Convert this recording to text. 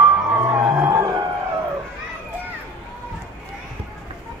(no speech)